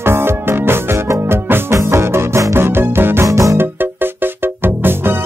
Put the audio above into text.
(no speech)